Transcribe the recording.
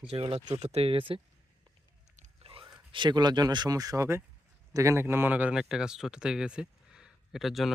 যেগুলো ছোটো থেকে গেছে সেগুলোর জন্য সমস্যা হবে। দেখেন এখানে মনে করেন একটা গাছ ছোটো থেকে গেছে, এটার জন্য।